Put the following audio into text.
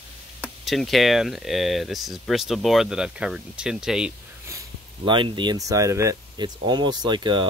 Tin can, this is Bristol board that I've covered in tin tape, lined the inside of it. It's almost like a